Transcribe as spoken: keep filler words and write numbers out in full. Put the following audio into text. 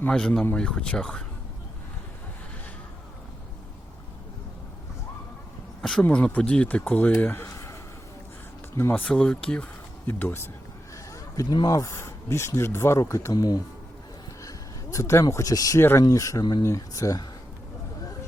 Майже на моїх очах. А що можна подіяти, коли тут нема силовиків і досі? Піднімав більш ніж два роки тому цю тему, хоча ще раніше мені це.